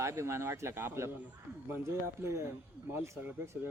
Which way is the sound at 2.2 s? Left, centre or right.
Right.